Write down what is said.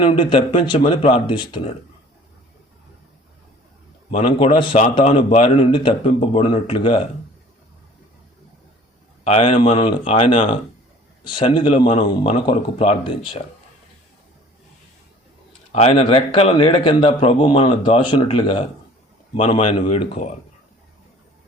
నుండి తప్పించమని ప్రార్థిస్తున్నాడు. మనం కూడా సాతాను బారి నుండి తప్పింపబడినట్లుగా ఆయన సన్నిధిలో మనం మన కొరకు ప్రార్థించాలి. ఆయన రెక్కల నీడ కింద ప్రభు మనల్ని దాచునట్లుగా మనం ఆయన వేడుకోవాలి.